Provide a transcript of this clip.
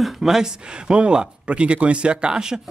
Mas vamos lá, para quem quer conhecer a caixa.